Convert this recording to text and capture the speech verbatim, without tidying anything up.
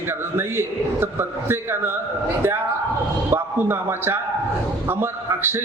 गरज नाहीये, तर प्रत्येकानं त्या बापू नावाच्या अमर अक्षय.